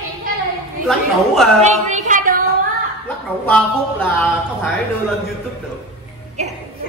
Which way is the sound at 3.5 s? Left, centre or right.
Centre.